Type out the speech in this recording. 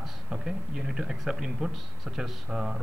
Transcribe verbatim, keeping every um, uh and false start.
Okay, you need to accept inputs such as uh,